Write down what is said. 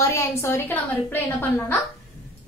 I'm சாரிக்கு நம்ம reply என்ன பண்ணலாம்னா,